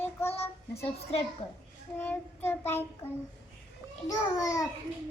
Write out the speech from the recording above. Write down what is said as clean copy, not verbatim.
ને સબસ્ક્રાઇબ કરો.